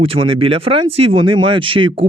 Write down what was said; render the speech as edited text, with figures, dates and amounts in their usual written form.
Вони біля Франції, вони мають ще й купу.